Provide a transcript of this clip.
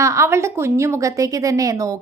അവളുടെ കുഞ്ഞു മുഖത്തേക്ക് തന്നെ നോക്കി.